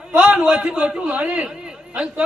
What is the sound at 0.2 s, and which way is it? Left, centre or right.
A man's voice, right.